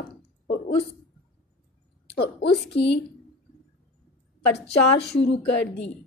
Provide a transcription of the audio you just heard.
और उसकी प्रचार शुरू कर दी।